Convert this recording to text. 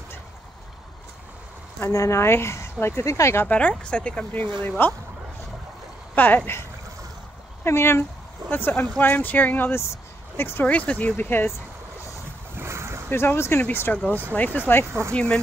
And then I like to think I got better because I think I'm doing really well. But I mean, that's why I'm sharing all this like stories with you, because there's always going to be struggles. Life is life. We're human.